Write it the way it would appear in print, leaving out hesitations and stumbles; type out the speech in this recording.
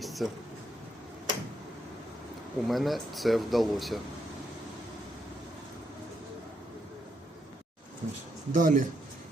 Місце. У мене це вдалося. Ось. Далі.